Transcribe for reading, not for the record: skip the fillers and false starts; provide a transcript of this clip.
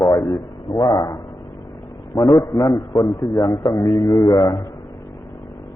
อยๆอีกว่า มนุษย์นั้นคนที่ยังต้องมีเหงื่อ